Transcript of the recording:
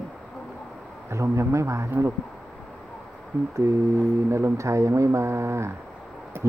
อารมณ์ยังไม่มาใช่ไหมลูก เพิ่งตื่นอารมณ์ชายยังไม่มา